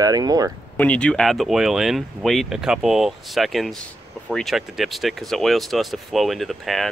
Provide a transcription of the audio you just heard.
Adding more. When you do add the oil in, wait a couple seconds before you check the dipstick because the oil still has to flow into the pan.